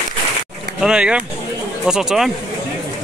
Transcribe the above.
And there you go. That's our time.